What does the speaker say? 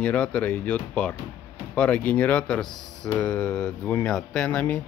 Генератора идет пар. Парогенератор с двумя тенами.